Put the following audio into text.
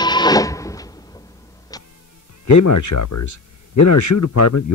Kmart shoppers, in our shoe department,